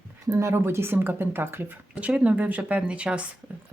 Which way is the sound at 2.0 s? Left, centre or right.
Centre.